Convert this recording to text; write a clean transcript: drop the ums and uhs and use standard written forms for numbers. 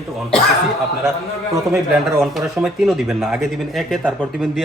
On করতেছি। আপনারা প্রথমে ব্লেন্ডার অন করার সময় 3ও দিবেন না, আগে দিবেন 1-এ, তারপর দিবেন 2।